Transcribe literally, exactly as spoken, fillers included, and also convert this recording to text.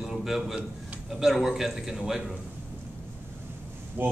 A little bit with a better work ethic in the weight room. Well,